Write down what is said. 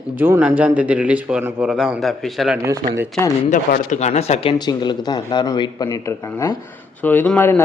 June 5ஆம் தேதி release பண்ண போகிறதா வந்து அஃபிஷியலாக நியூஸ் வந்துச்சு. அண்ட் இந்த படத்துக்கான செகண்ட் சிங்கிளுக்கு தான் எல்லோரும் வெயிட் பண்ணிகிட்ருக்காங்க. ஸோ இது மாதிரி.